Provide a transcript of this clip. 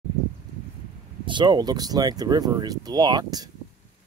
So, looks like the river is blocked.